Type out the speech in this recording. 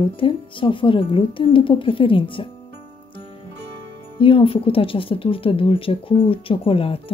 Gluten sau fără gluten, după preferință. Eu am făcut această turtă dulce cu ciocolată.